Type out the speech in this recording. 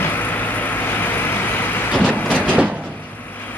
(no speech)